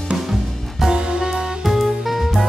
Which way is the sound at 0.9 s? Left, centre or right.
Right.